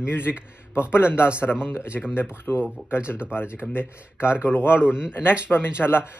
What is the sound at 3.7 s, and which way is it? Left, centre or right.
Speech, left.